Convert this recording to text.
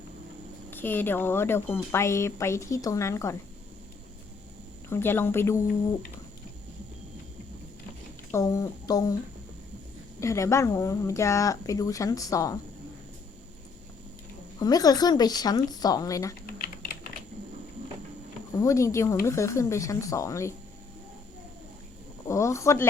โอเค เดี๋ยวผมไปที่ตรงนั้นก่อน ผมจะลองไปดู ตรงแถวๆบ้านผม ผมจะไปดูชั้นสอง ผมไม่เคยขึ้นไปชั้นสองเลยนะ ผมพูดจริงๆ ผมไม่เคยขึ้นไปชั้นสองเลย โอ้โคตรแ